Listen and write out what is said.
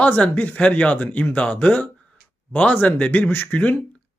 Bazen bir feryadın imdadı, bazen de bir müşkülün